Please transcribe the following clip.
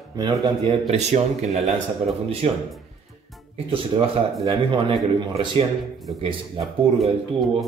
Menor cantidad de presión que en la lanza para fundición. Esto se trabaja de la misma manera que lo vimos recién, lo que es la purga del tubo.